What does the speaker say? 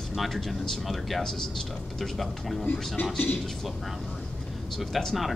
nitrogen and some other gases and stuff, but there's about 21% oxygen just floating around in the room. So if that's not